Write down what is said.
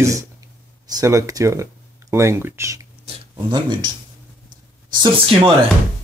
Select your language. On language. Srpski more.